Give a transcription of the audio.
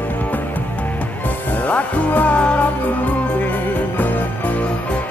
La kuarap ndube.